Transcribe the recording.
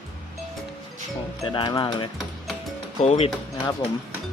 โอ้เสียดายมากเลย โควิดนะครับผม